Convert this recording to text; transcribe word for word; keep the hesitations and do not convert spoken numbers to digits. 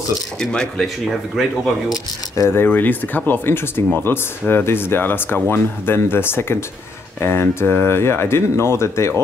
Also in my collection you have a great overview. Uh, they released a couple of interesting models. Uh, this is the Alaska one, then the second, and uh, yeah, I didn't know that they